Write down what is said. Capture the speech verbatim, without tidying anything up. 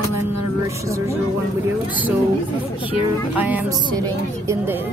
Another zero zero one video. So here I am sitting in the